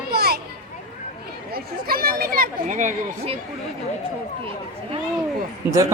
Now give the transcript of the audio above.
जर.